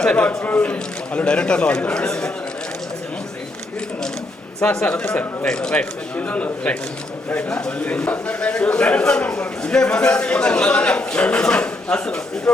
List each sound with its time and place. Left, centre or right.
0.0 s a man's voice: centre
4.6 s a man's voice: centre
6.1 s a man's voice: left